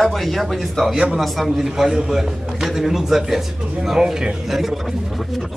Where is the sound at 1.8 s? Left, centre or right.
Centre.